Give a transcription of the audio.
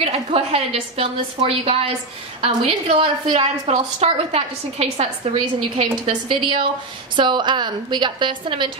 I'd go ahead and just film this for you guys. We didn't get a lot of food items, but I'll start with that just in case that's the reason you came to this video. So we got the cinnamon